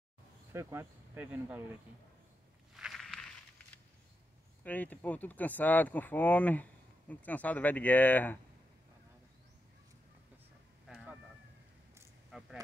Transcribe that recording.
Foi quanto? Tá vendo o valor aqui. Eita, povo tudo cansado, com fome. Muito cansado, velho de guerra. Tá nada. Tá. Pra.